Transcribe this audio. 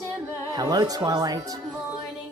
Hello, Twilight.